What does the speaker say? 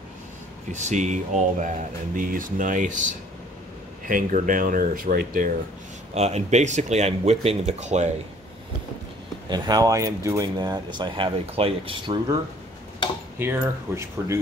If you see all that, and these nice hanger downers right there. And basically I'm whipping the clay. And how I am doing that is I have a clay extruder here, which